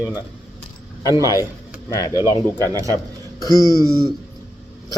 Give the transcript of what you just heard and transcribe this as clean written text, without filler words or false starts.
อันใหม่มาเดี๋ยวลองดูกันนะครับ คือ